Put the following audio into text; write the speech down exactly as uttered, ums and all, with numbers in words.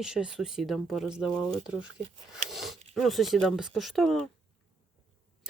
І ще сусідам пороздавали трошки. Ну, сусідам безкоштовно.